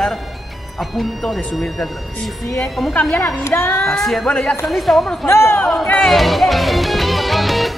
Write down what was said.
A punto de subirte al trapecio. Sí, sí, ¿cómo cambia la vida? Así es. Bueno, ya está listo, vámonos para arriba. Ok.